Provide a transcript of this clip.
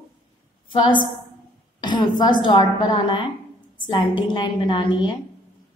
First dot पर आना है, स्लैंटिंग लाइन बनानी है।